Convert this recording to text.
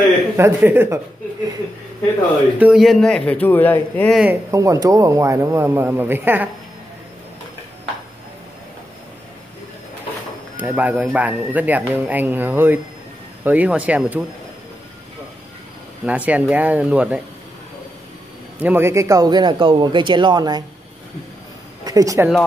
Là thế rồi. Thế thời. Tự nhiên lại phải chui vào đây. Thế không còn chỗ ở ngoài nó mà vẽ. Đấy, bài của anh Bàn cũng rất đẹp nhưng anh hơi ít hoa sen một chút. Lá sen vẽ nuột đấy. Nhưng mà cái cầu kia là cầu bằng cây tre lon này. Cây tre lon.